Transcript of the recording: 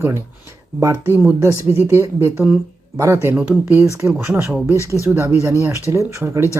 করেনি। বাড়তি মুদ্রাস্ফীতিতে বেতন বাড়াতে নতুন পে স্কেল ঘোষণা সহ বেশ কিছু দাবি জানিয়ে আসছিলেন সরকারি।